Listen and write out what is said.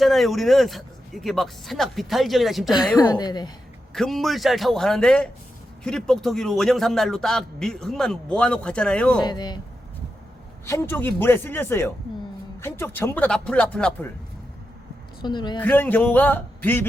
잖아요. 우리는 이렇게 막 산악 비탈 지역에다 심잖아요. 네네. 급물살 타고 가는데 휴리뻑토기로 원형삼날로 딱 흙만 모아놓고 갔잖아요. 네네. 한쪽이 물에 쓸렸어요. 한쪽 전부 다 나풀 나풀 나풀. 손으로 해야. 그런 경우가 비일비.